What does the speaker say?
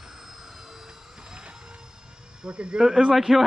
Looking good. It's like he'll